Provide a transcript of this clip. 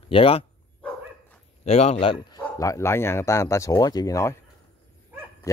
Vậy con. Vậy con lại nhà người ta sủa chịu gì nói.